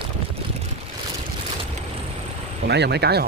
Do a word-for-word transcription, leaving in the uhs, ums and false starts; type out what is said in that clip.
Còn nãy giờ mấy cái rồi.